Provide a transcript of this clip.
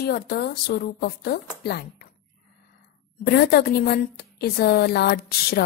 Or the Swaroop of the plant. Brihat Agnimantha is a large shrub.